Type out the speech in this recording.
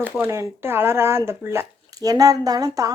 போனேன்ட்டு அலறா அந்த பிள்ளை. என்ன இருந்தாலும்.